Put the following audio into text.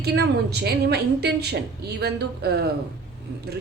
ಇದಕ್ಕಿಂತ ಮುಂಚೆ ನಿಮ್ಮ ಇಂಟೆನ್ಷನ್, ಈ ಒಂದು.